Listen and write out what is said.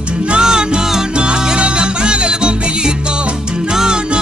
No, no, no. A que no me apague el bombillito. No, no.